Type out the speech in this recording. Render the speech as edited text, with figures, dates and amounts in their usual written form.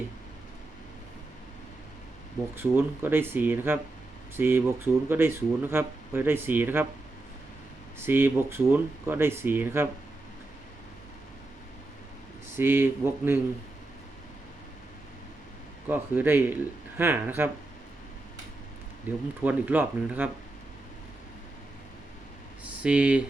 บวก0ก็ได้4นะครับ4บวก0ก็ได้0นะครับไปได้4นะครับ4บวก0ก็ได้4นะครับ4บวก1ก็คือได้5นะครับ เดี๋ยวผมทวนอีกรอบหนึ่งนะครับ4